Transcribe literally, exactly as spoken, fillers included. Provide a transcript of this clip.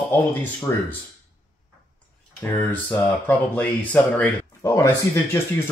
All of these screws. There's uh, probably seven or eight of them. Oh, and I see they've just used